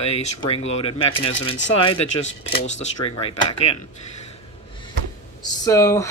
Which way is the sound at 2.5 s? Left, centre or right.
Left.